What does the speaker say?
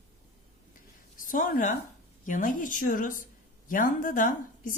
Sonra yana geçiyoruz. Yanda da bizim